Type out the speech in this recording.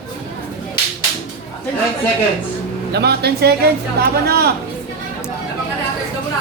10 seconds. Lamang 10 seconds. Laban na.